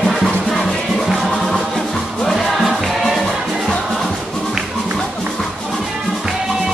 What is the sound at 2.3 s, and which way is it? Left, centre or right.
Music, centre.